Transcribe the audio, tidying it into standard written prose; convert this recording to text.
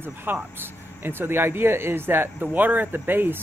Of hops. And so the idea is that the water at the base